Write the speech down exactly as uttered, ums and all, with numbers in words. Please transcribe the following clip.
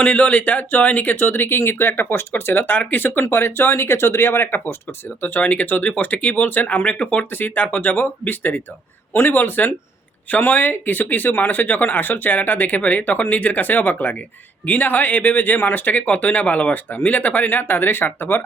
ললিতা চয়নিকা চৌধুরীকে ইঙ্গিত করে একটা পোস্ট করছিল, তার কিছুক্ষণ পরে চয়নিকা চৌধুরী আবার একটা পোস্ট করছিল। তো চয়নিকা চৌধুরী পোস্টে কি বলছেন আমরা একটু পড়তেছি, তারপর যাব বিস্তারিত। উনি বলছেন, সময়ে কিছু কিছু মানুষের যখন আসল চেহারাটা দেখে ফেলি তখন নিজের কাছে অবাক লাগে, ঘৃণা হয় এ ভেবে যে মানুষটাকে কতই না ভালোবাসতাম, মিলাতে পারি না তাদের স্বার্থপর।